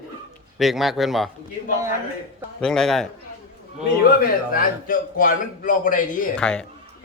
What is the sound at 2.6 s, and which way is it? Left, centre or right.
Speech, centre.